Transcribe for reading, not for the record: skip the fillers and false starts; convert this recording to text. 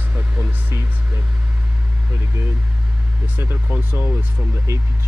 Stuck on the seats, they're pretty good. The center console is from the AP2.